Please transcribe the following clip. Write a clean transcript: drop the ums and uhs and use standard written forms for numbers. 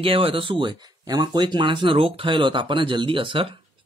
જગ્યાએ હોય તો શું હોય, એમાં કોઈક માણસને રોગ થયેલો હોય તો આપણને જલ્દી અસર.